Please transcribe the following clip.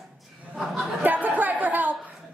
That's a cry for help.